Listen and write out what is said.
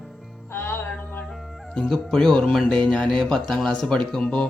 ആ, വേണം വേണം. എനിക്ക് ഇപ്പോഴും ഓർമ്മയുണ്ട്, ഞാൻ 10-ാം ക്ലാസ് പഠിക്കുമ്പോൾ.